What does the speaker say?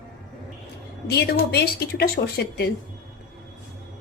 দিয়ে দেবো বেশ কিছুটা সর্ষের তেল।